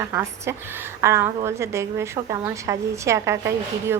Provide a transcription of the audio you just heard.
হাসছে আর আমাকে বলছে দেখবে এসো কেমন সাজিয়েছি, একা একাই ভিডিও।